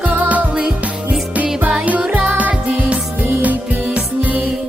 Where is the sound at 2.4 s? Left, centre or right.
Right.